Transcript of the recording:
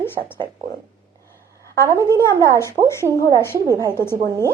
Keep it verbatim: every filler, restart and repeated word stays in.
Subscribe করুন। আগামী দিনে আমরা আসবো সিংহ রাশির বিবাহিত জীবন নিয়ে।